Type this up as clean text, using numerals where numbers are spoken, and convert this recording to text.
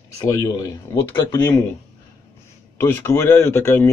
Слоеный. Вот как по нему. То есть ковыряю, такая.